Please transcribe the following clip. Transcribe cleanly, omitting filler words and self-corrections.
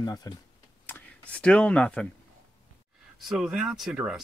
Nothing. Still nothing. So that's interesting.